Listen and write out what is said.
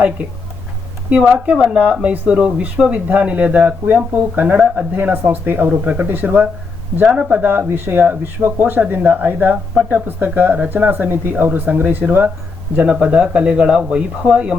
ಆಯ್ಕೆ. ಈ ವಾಕ್ಯವನ್ನ ಮೈಸೂರು ವಿಶ್ವವಿದ್ಯಾನಿಲಯದ ಕುವೆಂಪು ಕನ್ನಡ ಅಧ್ಯಯನ ಸಂಸ್ಥೆ ಅವರು ಪ್ರಕಟಿಸಿರುವ ಜಾನಪದ ವಿಷಯ ವಿಶ್ವಕೋಶದಿಂದ ಆಯ್ದ ಪಠ್ಯಪುಸ್ತಕ ರಚನಾ ಸಮಿತಿ ಅವರು ಸಂಗ್ರಹಿಸಿರುವ ಜನಪದ ಕಲೆಗಳ ವೈಭವ ಎಂಬ.